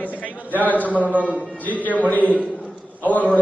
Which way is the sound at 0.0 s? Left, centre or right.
Left.